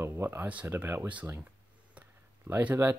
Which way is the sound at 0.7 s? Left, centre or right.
Right.